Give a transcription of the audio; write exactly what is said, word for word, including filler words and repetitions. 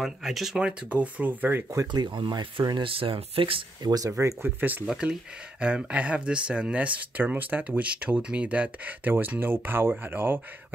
I just wanted to go through very quickly on my furnace um, fix. It was a very quick fix, luckily. Um, I have this uh, Nest thermostat, which told me that there was no power at all.